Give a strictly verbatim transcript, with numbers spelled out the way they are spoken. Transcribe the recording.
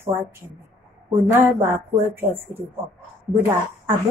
Atwene. Wo nan baako atwa afiri hɔ. Bra.